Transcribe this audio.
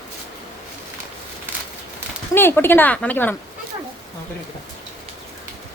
ഉണ്ണി പൊട്ടിക്കണ്ട, മമ്മയ്ക്ക് വേണം.